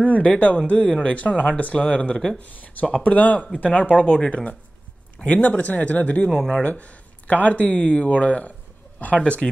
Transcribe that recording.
Data வந்து என்னோட external hard டிஸ்கில் தான் இருந்திருக்கு. ஸோ அப்படி தான் இத்தனை நாள் பொழப்ப ஓட்டிகிட்டு இருந்தேன். என்ன பிரச்சனை ஆச்சுன்னா, திடீர்னு ஒரு நாள் கார்த்தியோட ஹார்ட் டிஸ்க்.